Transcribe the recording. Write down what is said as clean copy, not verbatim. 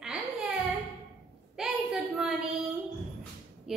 I'm here. Very good morning. You